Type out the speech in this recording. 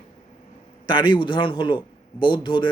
তারই উদাহরণ হলো বৌদ্ধদের।